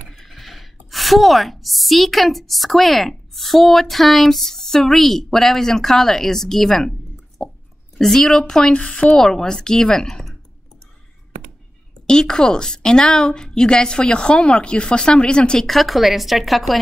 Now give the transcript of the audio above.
4 secant square, 4 times 3, whatever is in color is given. 0.4 was given. Equals. And now you guys, for your homework, you for some reason take calculator and start calculating.